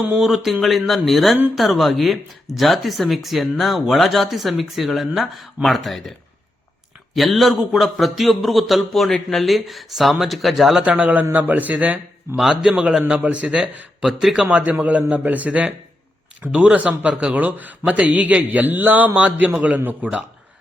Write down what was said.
3 ತಿಂಗಳಿಂದ ನಿರಂತರವಾಗಿ ಜಾತಿ ಸಮೀಕ್ಷೆಯನ್ನ, ಒಳಜಾತಿ ಸಮೀಕ್ಷೆಗಳನ್ನ ಮಾಡ್ತಾ ಇದೆ. ಎಲ್ಲರಿಗೂ ಕೂಡ, ಪ್ರತಿಯೊಬ್ಬರಿಗೂ ತಲುಪುವ ನಿಟ್ಟಿನಲ್ಲಿ ಸಾಮಾಜಿಕ ಜಾಲತಾಣಗಳನ್ನು ಬಳಸಿದೆ, ಮಾಧ್ಯಮಗಳನ್ನು ಬಳಸಿದೆ, ಪತ್ರಿಕಾ ಮಾಧ್ಯಮಗಳನ್ನು ಬಳಸಿದೆ, ದೂರ ಸಂಪರ್ಕಗಳು ಮತ್ತೆ ಹೀಗೆ ಎಲ್ಲ ಮಾಧ್ಯಮಗಳನ್ನು ಕೂಡ.